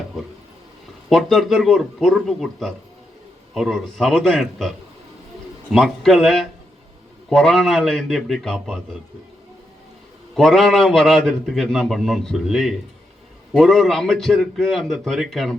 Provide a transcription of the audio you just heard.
ஒருத்தருக்கு ஒரு பொறுப்பு கொடுத்தார். அவர் ஒரு சபதம் எடுத்தார், மக்களை கொரோனாலேருந்து எப்படி காப்பாற்றுறது, கொரோனா வராததுக்கு என்ன பண்ணணும்னு சொல்லி ஒரு ஒரு அமைச்சருக்கு அந்த துறைக்கான.